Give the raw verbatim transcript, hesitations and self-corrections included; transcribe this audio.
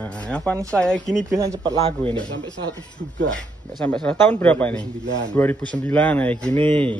Nah, Avanza ya gini biasanya cepat laku ini. Sampai seratus juga. Nggak sampai seratus. Tahun berapa ini? dua ribu sembilan. dua ribu sembilan kayak gini.